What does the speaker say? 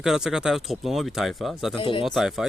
Karasaka tayfa toplama bir tayfa. Zaten toplama tayfa.